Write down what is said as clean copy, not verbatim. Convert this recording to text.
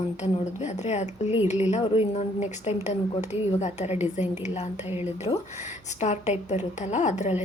ಅಂತ ನೋಡಿದ್ವಿ, ಆದರೆ ಅಲ್ಲಿ ಇರಲಿಲ್ಲ. ಅವರು ಇನ್ನೊಂದು ನೆಕ್ಸ್ಟ್ ಟೈಮ್ ತಂದು ಕೊಡ್ತೀವಿ, ಇವಾಗ ಆ ಥರ ಡಿಸೈನ್ ಇಲ್ಲ ಅಂತ ಹೇಳಿದ್ರು. ಸ್ಟಾರ್ ಟೈಪ್ ಬರುತ್ತಲ್ಲ, ಅದರಲ್ಲೇ.